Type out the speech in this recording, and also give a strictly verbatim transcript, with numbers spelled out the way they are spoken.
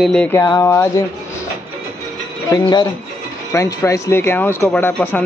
लेके आया हूँ आज finger French fries लेके आया हूँ, उसको बड़ा पसंद।